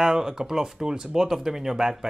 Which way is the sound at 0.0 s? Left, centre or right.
Centre.